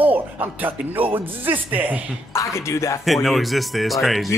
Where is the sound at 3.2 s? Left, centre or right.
Centre.